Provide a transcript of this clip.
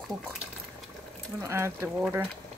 Cook. I'm gonna add the water.